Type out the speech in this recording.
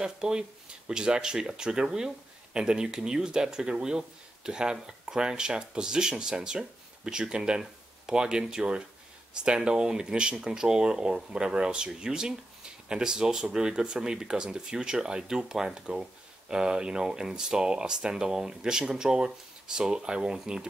Pulley, which is actually a trigger wheel, and then you can use that trigger wheel to have a crankshaft position sensor, which you can then plug into your standalone ignition controller or whatever else you're using. And this is also really good for me because in the future I do plan to go and install a standalone ignition controller, so I won't need to